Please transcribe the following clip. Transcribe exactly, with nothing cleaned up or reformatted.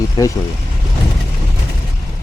Fresh होऊया.